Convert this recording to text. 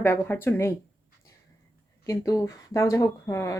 ব্যবহার্য নেই। কিন্তু তাও যা হোক।